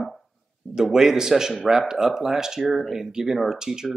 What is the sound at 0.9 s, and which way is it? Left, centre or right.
Speech, centre.